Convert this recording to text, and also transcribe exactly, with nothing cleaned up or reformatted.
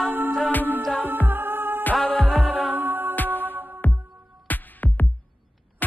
Dum dum, ba da da dum.